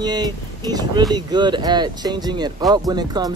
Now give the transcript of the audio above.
He's really good at changing it up when it comes